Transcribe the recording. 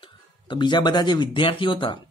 તો બીજા બધા જે વિદ્યાર્થીઓ હતા.